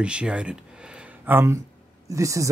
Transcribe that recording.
Appreciated. This is